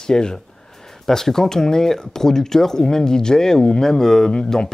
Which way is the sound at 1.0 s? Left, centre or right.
Centre.